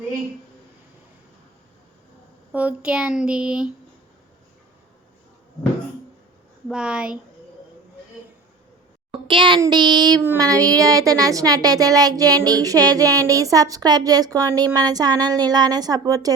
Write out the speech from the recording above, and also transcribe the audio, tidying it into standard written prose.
Okay అండి, bye. Okay అండి, మన వీడియో అయితే నచ్చినట్టయితే లైక్ చేయండి, షేర్ చేయండి, సబ్స్క్రైబ్ చేసుకోండి. మన ఛానల్ని ఇలానే సపోర్ట్.